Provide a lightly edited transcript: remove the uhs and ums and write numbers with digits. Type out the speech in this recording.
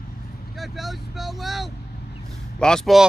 Go, fellas, you spell well. Last ball.